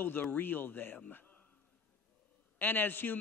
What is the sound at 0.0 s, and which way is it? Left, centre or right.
Speech, left.